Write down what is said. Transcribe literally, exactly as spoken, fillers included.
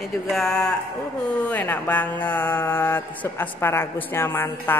Ini juga, uh, enak banget. Sup asparagusnya mantap.